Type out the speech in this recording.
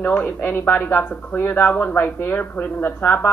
Know if anybody got to clear that one right there. Put it in the chat box.